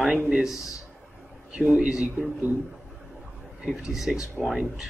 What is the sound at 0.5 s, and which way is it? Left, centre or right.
Speech, left.